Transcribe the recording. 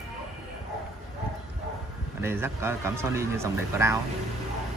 Ở đây jack cắm Sony như dòng để Crown.